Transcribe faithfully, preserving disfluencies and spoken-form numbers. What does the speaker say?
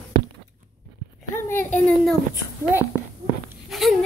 Come in and then they'll trip. And